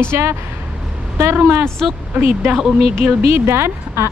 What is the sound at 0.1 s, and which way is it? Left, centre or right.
Speech, right.